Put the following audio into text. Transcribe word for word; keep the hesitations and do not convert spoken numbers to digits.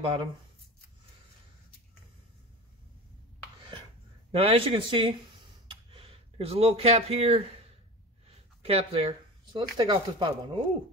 Bottom. Now, as you can see, there's a little cap here, cap there. So let's take off this bottom one. Ooh.